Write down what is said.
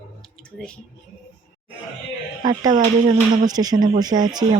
তো দেখি। 8টা বাজে, চন্দননগর স্টেশনে বসে আছি।